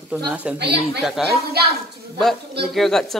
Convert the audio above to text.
2017 crackers. But your girl got some.